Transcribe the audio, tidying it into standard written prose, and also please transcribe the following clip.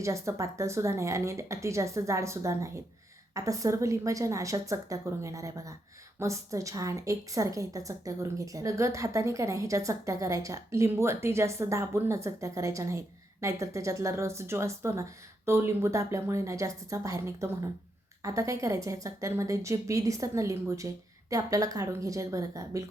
जास्त पातळसुद्धा नाही आणि अति जास्त जाडसुद्धा नाहीत. आता सर्व लिंबाच्या ना अशा चकत्या करून घेणार आहे बघा. मस्त छान एकसारख्या इथं चकत्या करून घेतल्या. लगत हाताने का नाही ह्याच्या चकत्या करायच्या. लिंबू अति जास्त दाबून ना चकत्या करायच्या नाहीत, नाहीतर त्याच्यातला रस जो असतो ना तो लिंबू दाबल्यामुळे ना जास्तचा बाहेर निघतो म्हणून. आता काय करायचं, ह्या चकत्यांमध्ये जे बी दिसतात ना लिंबूचे ते आपल्याला काढून घ्यायचे आहेत बरं का. बिलकुल.